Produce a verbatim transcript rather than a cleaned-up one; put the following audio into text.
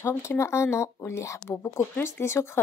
كيما أنا واللي يحبوا beaucoup plus les sucreries.